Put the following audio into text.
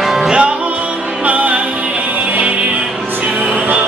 Down my into.